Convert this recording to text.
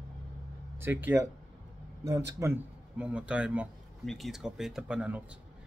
Tshe kia, nantsikman, momotaima, mi kitsika petapananot.